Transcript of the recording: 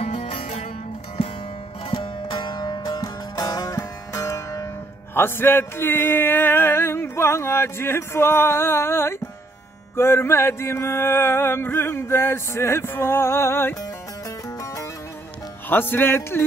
Hasretliğin bana cefay, görmedim ömrümde sefay. Hasretliğin.